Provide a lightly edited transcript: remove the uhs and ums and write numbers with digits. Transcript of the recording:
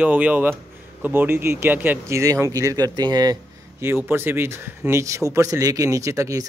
हो गया होगा कि बॉडी की क्या क्या चीज़ें हम क्लियर करते हैं। ये ऊपर से भी नीचे, ऊपर से लेके नीचे तक ये।